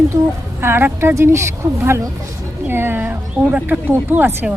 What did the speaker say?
কিন্তু আর একটা জিনিস খুব ভালো, ওর একটা টোটো আছে।